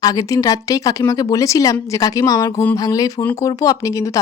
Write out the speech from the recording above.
আগের দিন রাত্রেই কাকিমাকে বলেছিলাম যে কাকিমা আমার ঘুম ভাঙলেই ফোন করব, আপনি কিন্তু।